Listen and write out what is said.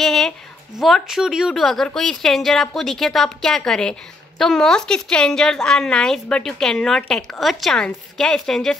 ये है what should you do, अगर कोई स्ट्रेंजर आपको दिखे तो आप क्या करें। तो most strangers are nice but you can not take a chance. क्या स्ट्रेंजर्स